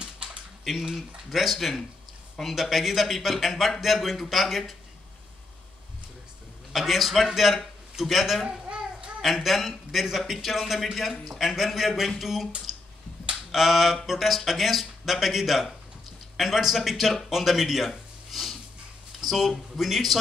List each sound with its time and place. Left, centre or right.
0.9 s a man's voice: centre
6.7 s a man's voice: centre
8.6 s a sound: right
9.2 s a man's voice: centre
12.7 s computer keyboard: centre
13.5 s a man's voice: centre